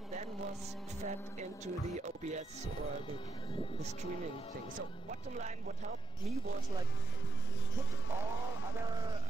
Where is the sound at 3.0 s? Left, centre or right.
Centre.